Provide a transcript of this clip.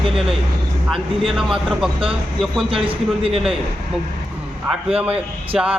केलेलं आहे आणि दिलेलं मात्र फक्त 39 किलो दिलेलं आहे. मग आठव्या 4.